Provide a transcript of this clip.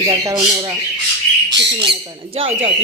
যার কারণে ওরা কিছু মনে করে না। যাও যাও।